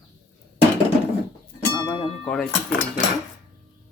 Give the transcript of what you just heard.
আবার আমি কড়াইতে তেল দেবো।